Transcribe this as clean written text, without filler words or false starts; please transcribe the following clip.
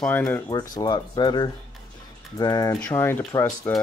Find it works a lot better than trying to press the